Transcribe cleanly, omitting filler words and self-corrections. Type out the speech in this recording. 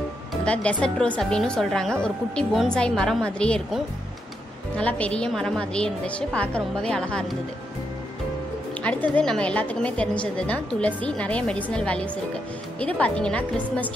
அதாவது dessert rose அப்படின்னு சொல்கிறாங்க. ஒரு குட்டி போன்சாய் மரம் மாதிரியே இருக்கும். நல்லா பெரிய மரம் மாதிரியே இருந்துச்சு. பார்க்க ரொம்பவே அழகாக இருந்தது. அடுத்தது நம்ம எல்லாத்துக்குமே தெரிஞ்சது தான் துளசி. நிறைய மெடிசினல் வேல்யூஸ் இருக்குது. இது பார்த்தீங்கன்னா கிறிஸ்மஸ்.